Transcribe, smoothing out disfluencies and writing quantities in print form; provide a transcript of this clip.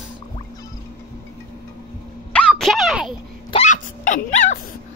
Okay, that's enough.